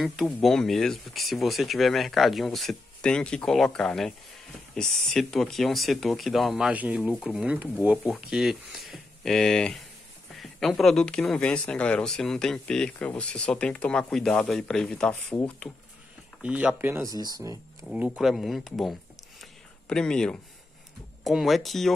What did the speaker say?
Muito bom mesmo, que se você tiver mercadinho, você tem que colocar, né? Esse setor aqui é um setor que dá uma margem de lucro muito boa, porque é um produto que não vence, né, galera? Você não tem perca, você só tem que tomar cuidado aí para evitar furto e apenas isso, né? O lucro é muito bom. Primeiro, como é que eu